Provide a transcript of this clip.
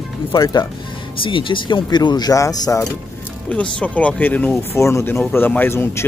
infartar. Seguinte, esse aqui é um peru já assado. Depois você só coloca ele no forno de novo para dar mais um.